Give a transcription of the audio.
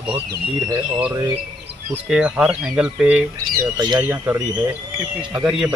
बहुत गंभीर है और उसके हर एंगल पे तैयारियां कर रही है। अगर ये।